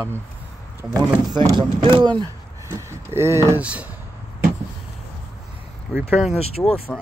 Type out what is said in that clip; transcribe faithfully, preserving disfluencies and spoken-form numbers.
Um, one of the things I'm doing is repairing this drawer front.